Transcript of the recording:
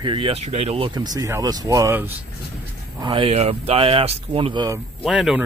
Here yesterday to look and see how this was. I asked one of the landowners.